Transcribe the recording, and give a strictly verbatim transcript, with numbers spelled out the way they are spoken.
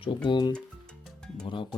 조금 뭐라고.